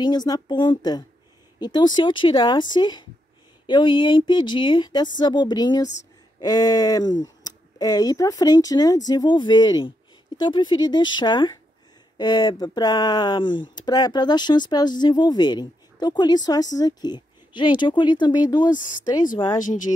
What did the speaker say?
Na ponta. Então, se eu tirasse, eu ia impedir dessas abobrinhas ir para frente, né? Desenvolverem. Então, eu preferi deixar para dar chance para elas desenvolverem. Então, eu colhi só essas aqui. Gente, eu colhi também duas, três vagens de